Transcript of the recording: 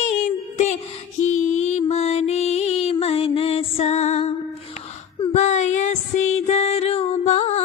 ಈ ಮನೆ ಮನಸ ಬಯಸಿದರು.